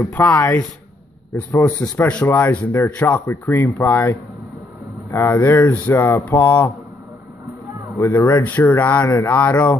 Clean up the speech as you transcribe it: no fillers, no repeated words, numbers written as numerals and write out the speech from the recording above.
Pies. They're supposed to specialize in their chocolate cream pie. There's Paul with the red shirt on and Otto.